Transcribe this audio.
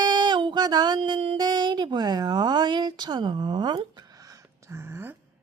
5가 나왔는데 1이 보여요. 1,000원. 자.